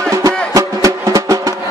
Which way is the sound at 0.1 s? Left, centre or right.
Right.